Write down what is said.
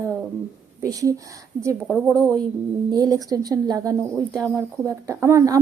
বেশি যে বড় বড় ওই নেল এক্সটেনশন লাগানো, ওইটা আমার খুব একটা আমার।